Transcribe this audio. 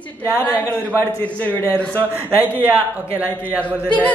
ഞങ്ങൾ ഒരുപാട് ചിരിച്ചൊരു വീഡിയോ ആയിരുന്നു. സോ ലൈക്ക് ചെയ്യുക, ഓക്കെ ലൈക്ക് ചെയ്യുക. അതുപോലെ തന്നെ.